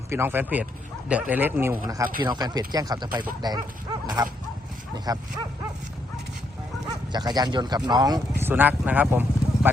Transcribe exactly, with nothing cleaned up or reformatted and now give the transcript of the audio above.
พี่น้องแฟนเพจเดอะเรเลสนิวนะครับพี่น้องแฟนเพจแจ้งข่าวจะไฟบกแดงนะครับ นี่ครับ จักรยานยนต์กับน้องสุนัขนะครับผม